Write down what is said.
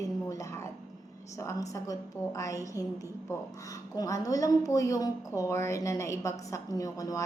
Mo lahat? So, ang sagot po ay hindi po. Kung ano lang po yung core na naibagsak nyo, kunwari,